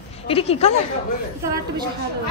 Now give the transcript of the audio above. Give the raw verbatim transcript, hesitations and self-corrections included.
এটা কি কালার? কালারটা বেশি ভালো।